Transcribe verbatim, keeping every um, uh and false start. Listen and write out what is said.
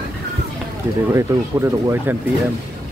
Okay, they're ready to put it away ten P M.